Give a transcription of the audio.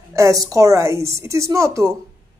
scorer is. It is not, though.